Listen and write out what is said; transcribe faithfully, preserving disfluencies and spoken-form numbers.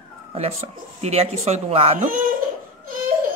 Olha só, tirei aqui só do lado.